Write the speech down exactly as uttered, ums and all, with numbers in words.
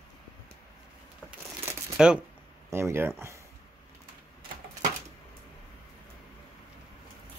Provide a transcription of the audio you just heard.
Oh, there we go.